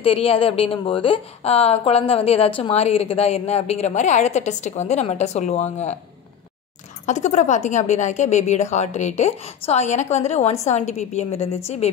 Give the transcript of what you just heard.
தெரியாது அப்படின்னும் போது குழந்தை வந்து ஏதாச்சும் மாறி இருக்குதா என்ன அப்படிங்கிற மாதிரி அடுத்த டெஸ்ட்டுக்கு வந்து நம்மகிட்ட சொல்லுவாங்க. அதுக்கப்புறம் பார்த்தீங்க அப்படின்னாக்கா பேபியோட heart rate. So எனக்கு வந்துட்டு 170 ppm இருந்துச்சு.